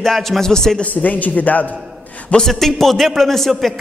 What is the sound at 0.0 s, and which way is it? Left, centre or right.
Speech, centre.